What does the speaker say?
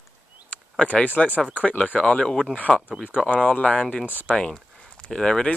Okay, so let's have a quick look at our little wooden hut that we've got on our land in Spain. There it is.